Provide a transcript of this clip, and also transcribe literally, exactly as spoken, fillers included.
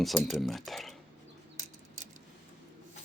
Сантиметр.